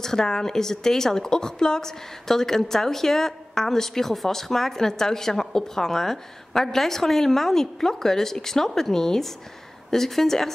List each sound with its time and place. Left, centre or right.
0.0 s a woman's voice: centre